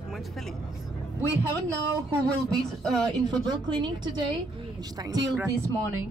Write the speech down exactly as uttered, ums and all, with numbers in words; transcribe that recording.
Muito feliz. We haven't know who will be uh, in football clinic today A gente tá indo pra till this morning.